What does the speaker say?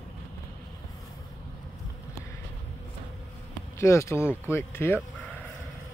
Just a little quick tip.